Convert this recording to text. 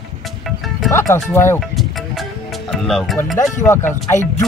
Ba kasuwa yau. Allah. Wallahi ba kasuwa. Ai.